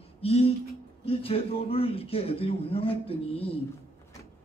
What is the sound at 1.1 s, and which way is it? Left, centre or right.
A man's voice, centre.